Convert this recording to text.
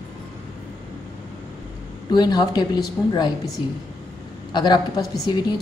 2.5 table spoon राई पिसी हुई। अगर आपके पास पिसी हुई नहीं है।